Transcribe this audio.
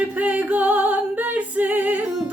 Peygambersin.